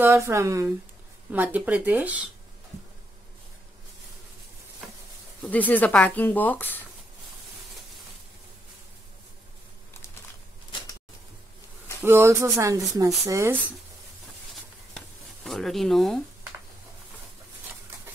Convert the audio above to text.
Are from Madhya Pradesh. This is the packing box. We also send this message. Already know.